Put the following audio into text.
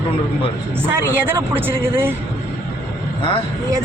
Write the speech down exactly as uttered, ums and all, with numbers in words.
ஒன்று இருக்கும் பாரு. சார், எதில் பிடிச்சிருக்குது? ஆ.